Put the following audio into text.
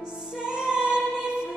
Set me